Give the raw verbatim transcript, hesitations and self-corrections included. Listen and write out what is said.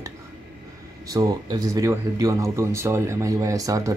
So if this video helped you on how to install M I U I S R.